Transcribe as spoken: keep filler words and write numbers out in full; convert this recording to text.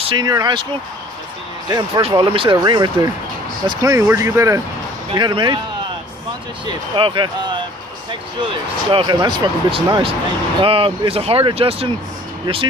Senior in high school? Damn, first of all, let me see that ring right there. That's clean. Where'd you get that at? You had it made? Uh, sponsorship. Oh, okay. Uh, Tex Jewelers. Okay, that's fucking bitch is nice. Um, is it hard adjusting your senior?